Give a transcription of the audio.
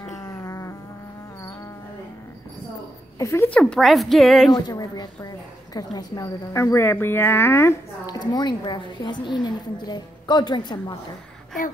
I think it's your breath, dude. No, it's Arabia's breath. Trust me, I smelled it already. Arabia. It's morning breath. She hasn't eaten anything today. Go drink some water. No.